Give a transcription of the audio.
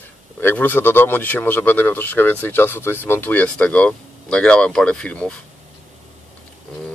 Jak wrócę do domu, dzisiaj może będę miał troszeczkę więcej czasu, coś zmontuję z tego. Nagrałem parę filmów.